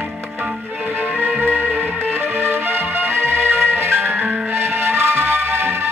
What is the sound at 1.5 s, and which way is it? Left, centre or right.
Music, left.